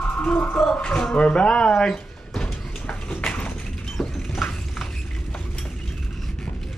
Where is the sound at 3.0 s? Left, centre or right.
Left.